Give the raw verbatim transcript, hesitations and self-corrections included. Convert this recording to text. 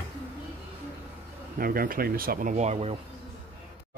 Now we're going to clean this up on a wire wheel.